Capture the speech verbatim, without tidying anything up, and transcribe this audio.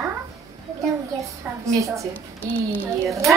Вместе. И раз.